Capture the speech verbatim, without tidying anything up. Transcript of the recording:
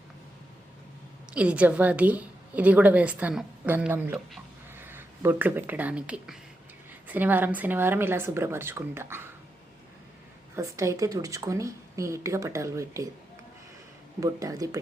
ఇది జవ్వాది, ఇది కూడా వేస్తాను గంధంలో బొట్లు పెట్టడానికి. శనివారం శనివారం ఇలా శుభ్రపరచుకుంటా. ఫస్ట్ అయితే తుడుచుకొని నీట్గా పటాలు పెట్టి బొట్టు అది.